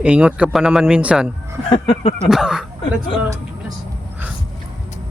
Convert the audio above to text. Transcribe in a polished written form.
Ingot ka pa naman minsan. Let's go.